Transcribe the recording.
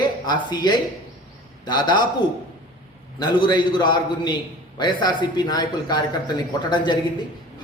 ఆ సిఐ దాదాపు నలుగురు, ఐదుగురు, ఆరుగురిని వైఎస్ఆర్సీపీ నాయకుల కార్యకర్తల్ని కొట్టడం జరిగింది.